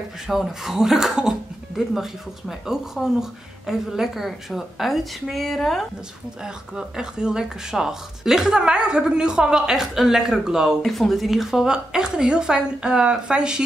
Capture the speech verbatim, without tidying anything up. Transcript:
Persoon naar voren komt. Dit mag je volgens mij ook gewoon nog even lekker zo uitsmeren. Dat voelt eigenlijk wel echt heel lekker zacht. Ligt het aan mij of heb ik nu gewoon wel echt een lekkere glow? Ik vond dit in ieder geval wel echt een heel fijn, uh, fijn sheet.